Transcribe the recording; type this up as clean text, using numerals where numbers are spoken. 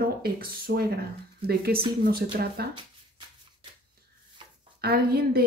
Ex suegra, ¿de qué signo se trata? Alguien de